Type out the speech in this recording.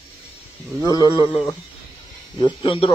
ಅಯ್ಯೋ, ಎಷ್ಟಂದ್ರೆ.